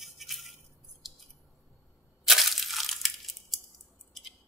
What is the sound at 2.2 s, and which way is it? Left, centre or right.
Crushing, centre.